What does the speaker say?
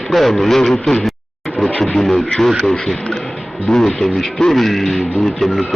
Правильно, я вже теж про це думав, чого, тому що були там історії, були там.